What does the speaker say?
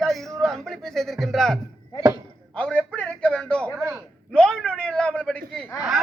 20 ரூபாய் அன்பளிப்பு செய்திருக்கின்றார். அவர் எப்படி இருக்க வேண்டும்? நோய் நொடி இல்லாமல் படிக்கு.